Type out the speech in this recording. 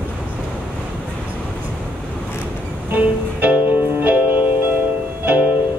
(no speech)